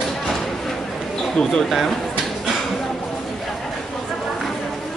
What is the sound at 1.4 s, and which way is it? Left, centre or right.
Speech, left.